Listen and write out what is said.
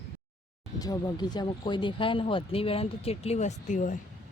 જો બગીચામાં કોઈ દેખાય ને, હોતની વેળા તો કેટલી વસ્તી હોય.